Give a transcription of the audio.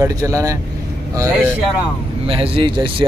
गाड़ी चला रहे हैं। जय सिया राम। महेश जी जय सिया।